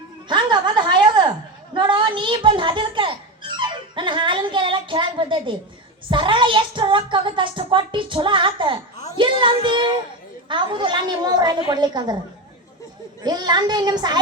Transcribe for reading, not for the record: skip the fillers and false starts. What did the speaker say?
ಹಂಗ ಬಂದು ಹಾಯೋದು ನೋಡೋ. ನೀ ಬಂದ್ ಹಾದಿದಕ್ಕ ನನ್ನ ಹಾಲಿನ ಕೆಲೆಲ್ಲ ಕೆಳಗ್ ಬರ್ತೈತಿ. ಸರಳ ಎಷ್ಟು ರೊಕ್ಕ ಆಗುತ್ತೆ ಅಷ್ಟು ಕೊಟ್ಟಿ ಚಲೋ ಆತ. ಇಲ್ಲಂದಿ ಆಗುದಿಲ್ಲ. ನಿಮ್ಮವ್ರ ಅಲ್ಲಿ ಕೊಡ್ಲಿಕ್ಕಂದ್ರ, ಇಲ್ಲ ಅಂದಿ ನಿಮ್.